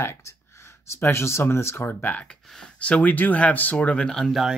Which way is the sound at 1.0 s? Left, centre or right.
Left.